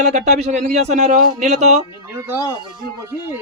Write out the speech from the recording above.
ఘట్టాభిషేకం ఎందుకు చేస్తున్నారు? నీళ్ళతో. నీళ్ళతో నీళ్ళు పోసి.